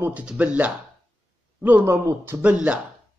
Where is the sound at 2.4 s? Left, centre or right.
Centre.